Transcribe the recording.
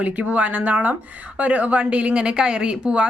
ജോലിക്ക് പോകാനെന്നോളം ഒരു വണ്ടിയിൽ ഇങ്ങനെ കയറി പോവാൻ.